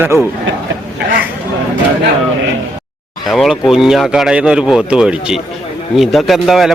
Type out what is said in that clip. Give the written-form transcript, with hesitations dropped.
നമ്മള് കുഞ്ഞാക്കടയിൽ നിന്ന് ഒരു പോത്ത് മേടിച്ച്. ഇനി ഇതൊക്കെ എന്താ വില?